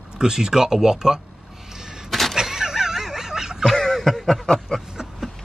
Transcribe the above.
Because he's got a Whopper.